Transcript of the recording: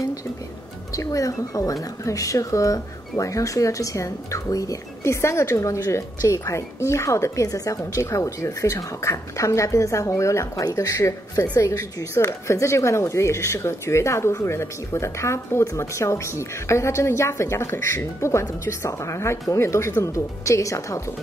这边，这个味道很好闻的，很适合晚上睡觉之前涂一点。第三个正装就是这一块1号的变色腮红，这块我觉得非常好看。他们家变色腮红我有两块，一个是粉色，一个是橘色的。粉色这块呢，我觉得也是适合绝大多数人的皮肤的，它不怎么挑皮，而且它真的压粉压得很实，你不管怎么去扫它，好像它永远都是这么多。这个小套组。